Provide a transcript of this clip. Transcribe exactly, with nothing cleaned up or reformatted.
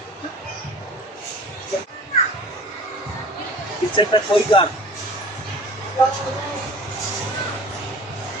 পিছেরটা কই কার?